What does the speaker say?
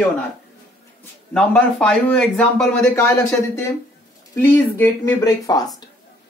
होणार. Number 5 example मध्ये काय लक्षात येते? Please get me breakfast.